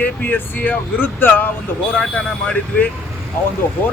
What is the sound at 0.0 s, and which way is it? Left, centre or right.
Speech, left.